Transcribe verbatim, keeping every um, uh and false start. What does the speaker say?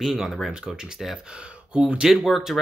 being on the Rams coaching staff, who did work directly.